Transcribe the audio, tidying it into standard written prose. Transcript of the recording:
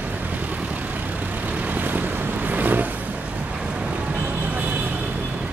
(no speech)